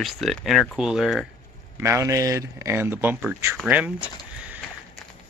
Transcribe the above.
Here's the intercooler mounted and the bumper trimmed.